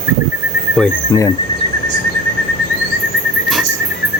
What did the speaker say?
Uy, ano yan?